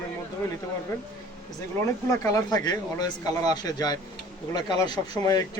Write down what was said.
মাধ্যমে নিতে পারবেন। যেগুলো অনেকগুলো কালার থাকে, অলওয়েজ কালার আসে যায়, এগুলো কালার সবসময় একটু।